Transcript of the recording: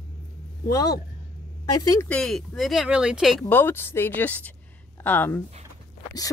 Well, I think they didn't really take boats. They just